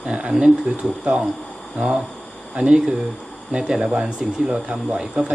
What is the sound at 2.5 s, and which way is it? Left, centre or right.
Speech, right.